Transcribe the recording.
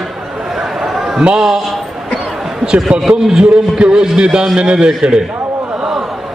ما چې په کوم جرم کې وژني دا مې نه دی کړی.